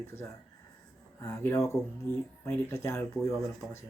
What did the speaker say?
Dito sa ginawa kong mainit na channel po yung ng Pangasinan.